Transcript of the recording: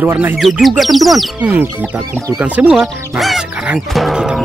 Berwarna hijau juga teman-teman. Kita kumpulkan semua. Nah, sekarang kita